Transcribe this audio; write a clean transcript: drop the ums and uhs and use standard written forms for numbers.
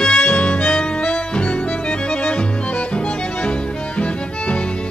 (no speech)